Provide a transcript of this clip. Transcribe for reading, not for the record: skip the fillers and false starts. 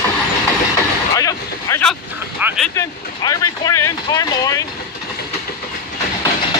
I recorded in timeline.